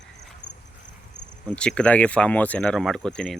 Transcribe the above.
ಒಂದು ಚಿಕ್ಕದಾಗಿ farm house ಏನಾದ್ರು ಮಾಡ್ಕೋತೀನಿ.